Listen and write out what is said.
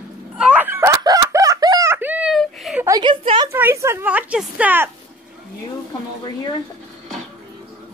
I guess that's why you said watch your step. You come over here.